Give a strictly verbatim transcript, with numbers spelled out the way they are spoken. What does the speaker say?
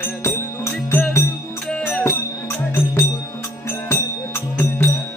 நிறுதுளி பெருகுதே.